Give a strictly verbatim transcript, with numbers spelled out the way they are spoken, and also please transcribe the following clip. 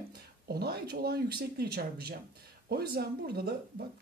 Ona ait olan yüksekliği çarpacağım. O yüzden burada da bak.